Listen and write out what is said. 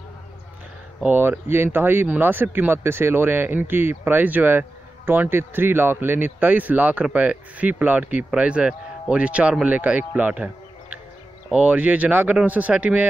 और ये इंतहाई मुनासिब कीमत पे सेल हो रहे हैं। इनकी प्राइस जो है 23 लाख यानी 23 लाख रुपए फ़ी प्लाट की प्राइस है और ये 4 मरले का एक प्लाट है। और ये जिन्ना गार्डन सोसाइटी में।